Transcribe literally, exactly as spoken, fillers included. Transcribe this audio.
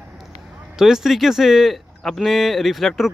तो इस तरीके से अपने रिफ्लेक्टर।